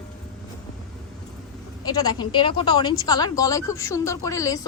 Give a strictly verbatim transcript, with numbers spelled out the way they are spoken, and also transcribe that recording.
এটা দেখেন, terracotta orange colour, গলায় খুব সুন্দর করে লেস।